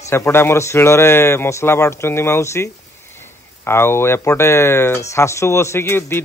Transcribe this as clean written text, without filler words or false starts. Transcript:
ସେପଟେ ଆମର ଶିଳରେ ମସଲା ବାଟୁଛନ୍ତି ମାଉସୀ, ଆଉ ଏପଟେ ଶାଶୁ ବସିକି।